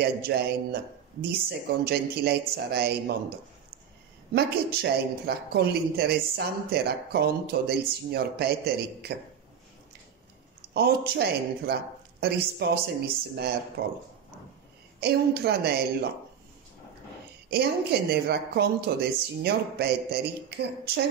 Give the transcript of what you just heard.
Jane, disse con gentilezza Raymond. Ma che c'entra con l'interessante racconto del signor Petherick? Oh, c'entra, rispose Miss Marple. È un tranello. E anche nel racconto del signor Petherick c'è